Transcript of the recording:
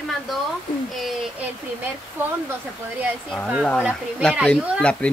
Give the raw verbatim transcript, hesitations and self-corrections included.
Mandó eh, el primer fondo, se podría decir, la, o la primera la ayuda. La.